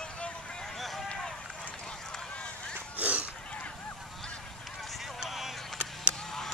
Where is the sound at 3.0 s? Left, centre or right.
Right.